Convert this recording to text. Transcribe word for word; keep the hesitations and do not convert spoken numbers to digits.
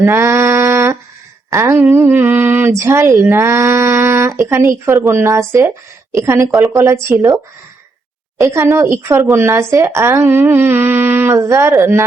না আং ঝাল না, এখানে ইকফার গুন্না আছে, এখানে কলকলা ছিল, এখানেও ইকফার গুন্না আছে। আং।